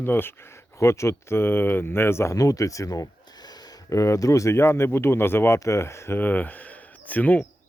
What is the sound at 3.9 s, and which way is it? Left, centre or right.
Speech, left.